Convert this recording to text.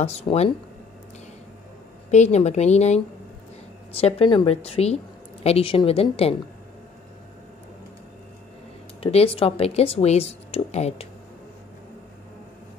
Class 1, page number 29, chapter number 3, addition within 10. Today's topic is ways to add.